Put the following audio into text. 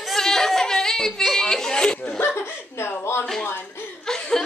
Maybe. No, on one.